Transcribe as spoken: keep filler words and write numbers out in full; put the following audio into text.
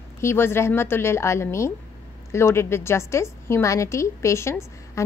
He was Rahmatul lil Alameen, loaded with justice, humanity, patience and